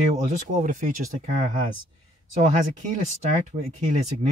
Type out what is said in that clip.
I'll just go over the features the car has. So it has a keyless start with a keyless ignition.